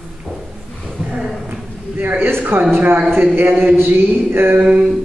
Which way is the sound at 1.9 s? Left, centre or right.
Right.